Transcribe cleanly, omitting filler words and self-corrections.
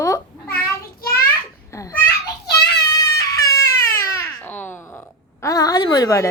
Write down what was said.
ആ, ആദ്യം മുതൽ പാട്.